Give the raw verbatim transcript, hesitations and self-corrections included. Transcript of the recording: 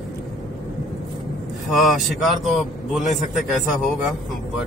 हाँ, शिकार तो बोल नहीं सकते कैसा होगा, बट।